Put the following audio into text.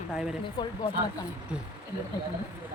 താഴെ വരെ. Full border വർക്കാണ്.